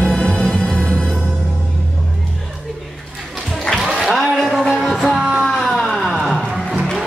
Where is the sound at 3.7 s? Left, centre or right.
Centre.